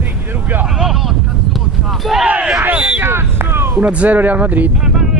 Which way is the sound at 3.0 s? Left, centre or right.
Right.